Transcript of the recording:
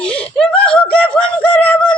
বাবুকে ফোন করে।